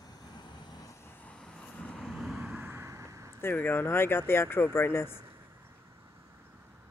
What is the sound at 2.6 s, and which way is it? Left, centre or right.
Vehicle, right.